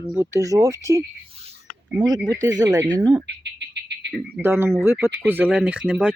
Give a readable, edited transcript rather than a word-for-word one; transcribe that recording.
Бути жовті, можуть бути зелені. Ну, в даному випадку зелених не бачу.